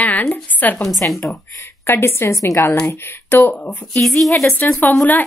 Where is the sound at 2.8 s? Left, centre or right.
Left.